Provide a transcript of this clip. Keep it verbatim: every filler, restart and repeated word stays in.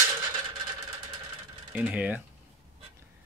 in here.